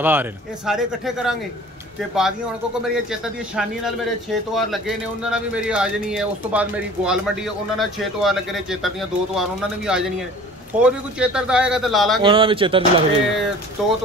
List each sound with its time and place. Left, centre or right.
0.0 s a man's voice: centre
2.8 s a man's voice: centre
12.2 s speech: centre
13.8 s a man's voice: centre